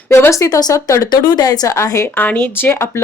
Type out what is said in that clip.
व्यवस्थित असं तडतडू द्यायचं आहे आणि जे आपलं